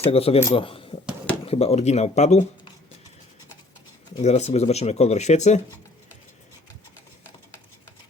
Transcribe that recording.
Z tego co wiem, to chyba oryginał padł. Zaraz sobie zobaczymy kolor świecy.